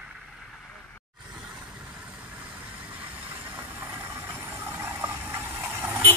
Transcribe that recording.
(no speech)